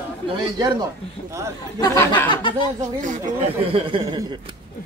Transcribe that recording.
Yo soy el yerno. Yo soy el sobrino, mucho gusto.